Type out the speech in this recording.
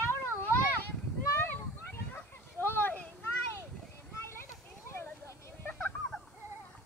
Rồi, này lấy được cái.